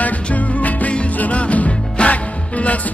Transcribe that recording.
Like two peas in a pack. Let's